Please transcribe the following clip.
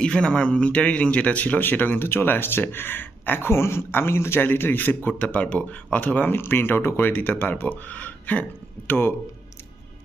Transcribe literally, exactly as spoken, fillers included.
Even আমার meter reading যেটা ছিল সেটাও কিন্তু চলে আসছে। এখন আমি কিন্তু চাইলে এটা রিসিভ করতে পারবো অথবা আমি প্রিন্ট আউটও করে দিতে পারবো। হ্যাঁ, তো।